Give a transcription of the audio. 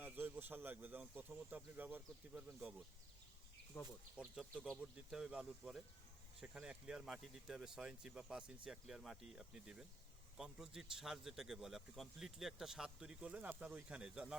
জৈব সার লাগবে, যেমন প্রথমত আপনি ব্যবহার করতে পারবেন গোবর। গোবর। পর্যাপ্ত গোবর দিতে হবে বালুর পরে, সেখানে এক লেয়ার মাটি দিতে হবে, 6 ইঞ্চি বা 5 ইঞ্চি এক লেয়ার মাটি আপনি দিবেন। কম্পোজিট সার যেটাকে বলে, আপনি কমপ্লিটলি একটা সার তৈরি করলেন আপনার ওইখানে।